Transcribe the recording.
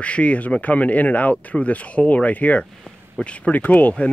She has been coming in and out through this hole right here, which is pretty cool. And